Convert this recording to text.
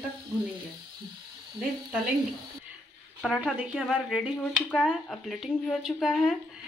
तक भूनेंगे, नहीं तलेंगे। पराठा देखिए हमारा रेडी हो चुका है, अब प्लेटिंग भी हो चुका है।